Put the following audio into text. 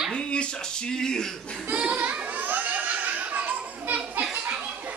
אני איש עשיר!